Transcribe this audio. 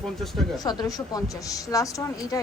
50 টাকা। 1750। Last one এইটা।